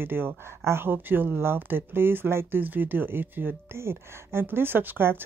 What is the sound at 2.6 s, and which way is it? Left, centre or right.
Speech, right.